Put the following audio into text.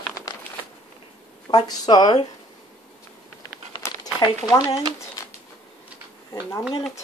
Like so. Take one end, and I'm going to